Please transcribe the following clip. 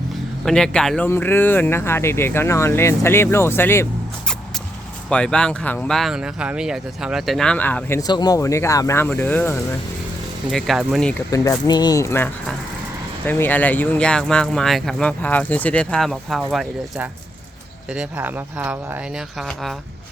บรรยากาศร่มรื่นนะคะ เด็กๆก็นอนเล่นสลีปโลกสลีป ปล่อยบ้างขังบ้างนะคะ ไม่อยากจะทำแล้วแต่น้ำอาบเห็นซกโมกแบบนี้ก็อาบน้ำหมดเด้อเห็นไหม บรรยากาศมื้อนี้ก็เป็นแบบนี้มาค่ะ ไม่มีอะไรยุ่งยากมากมายค่ะมะพร้าวฉันจะได้ผ้ามะพร้าวไว้เดี๋ยวจ้ะ จะได้ผ่ามะพร้าวไว้นะคะ